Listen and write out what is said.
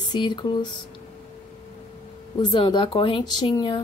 Círculos, usando a correntinha.